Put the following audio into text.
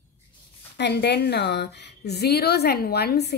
And then zeros and ones.